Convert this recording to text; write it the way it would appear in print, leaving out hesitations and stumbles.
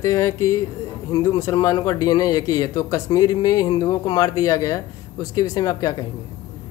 कहते हैं कि हिंदू मुसलमानों का डीएनए एक ही है, तो कश्मीर में हिंदुओं को मार दिया गया, उसके विषय में आप क्या कहेंगे?